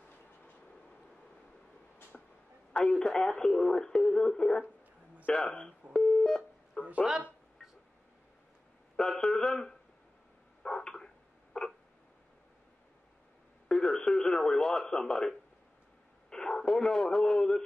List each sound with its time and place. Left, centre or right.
2.1 s a sound: centre
2.8 s speech: centre
5.9 s telephone dialing: centre
8.9 s speech: centre
10.6 s dog: centre
11.6 s a sound: centre
13.7 s radio: centre
16.3 s speech: centre